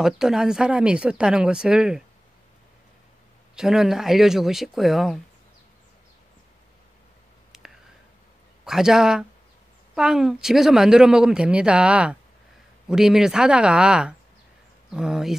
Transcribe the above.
어떤 한 사람이 있었다는 것을 저는 알려주고 싶고요. 과자, 빵 집에서 만들어 먹으면 됩니다. 우리밀 사다가.